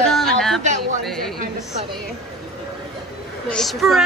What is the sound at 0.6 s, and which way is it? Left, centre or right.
Speech, right.